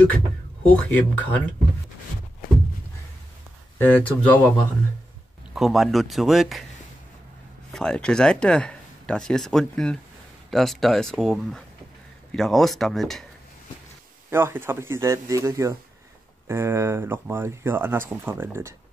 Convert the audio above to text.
Stück hochheben kann. Zum Saubermachen. Kommando zurück. Falsche Seite. Das hier ist unten. Das da ist oben. Wieder raus damit. Ja, jetzt habe ich dieselben Nägel hier nochmal hier andersrum verwendet.